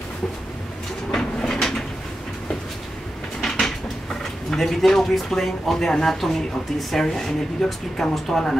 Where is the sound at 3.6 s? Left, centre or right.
Centre.